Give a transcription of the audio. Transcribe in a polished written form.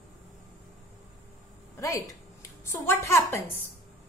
Right. So what happens?